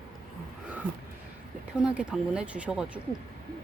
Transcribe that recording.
네, 편하게 방문해 주셔가지고.